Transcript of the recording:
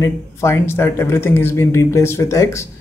It finds that everything is being replaced with X.